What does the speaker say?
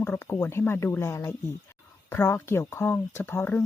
รบกวนให้มาดูแลอะไรอีก เพราะเกี่ยวข้องเฉพาะเรื่อง